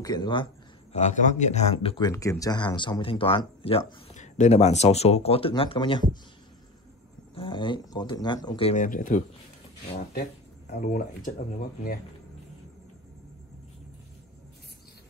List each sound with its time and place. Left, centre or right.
0.0 s speech: centre
7.3 s speech: centre
10.7 s speech: left